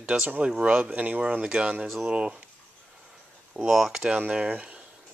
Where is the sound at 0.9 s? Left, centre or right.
Right.